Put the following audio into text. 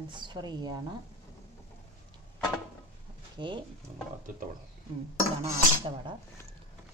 Transfer ചെയ്യാണ്. Okay. ആദ്യത്തെ വട. ഇതാണ് ആദ്യത്തെ വട.